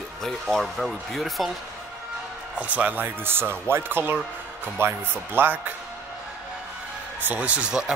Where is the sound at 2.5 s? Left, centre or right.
Centre.